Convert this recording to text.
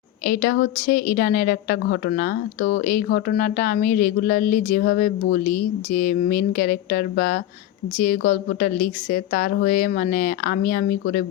এটা হচ্ছে ইরানের একটা ঘটনা। তো এই ঘটনাটা আমি রেগুলারলি যেভাবে বলি যে মেন ক্যারেক্টার বা যে গল্পটা লিখছে তার হয়ে মানে আমি আমি করে।